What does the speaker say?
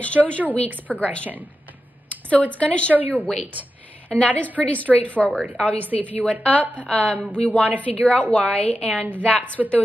It shows your week's progression. So it's going to show your weight, and that is pretty straightforward. Obviously, if you went up, we want to figure out why, and that's what those